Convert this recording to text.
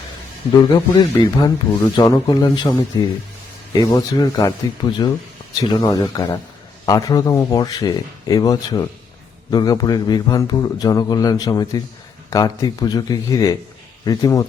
দুর্গাপুরের বীরভানপুর জনকল্যাণ সমিতির এবছরের কার্তিক পুজো ছিল নজরকাড়া। 18তম বর্ষে এবছর দুর্গাপুরের বীরভানপুর জনকল্যাণ সমিতির কার্তিক পুজোকে ঘিরে রীতিমতো।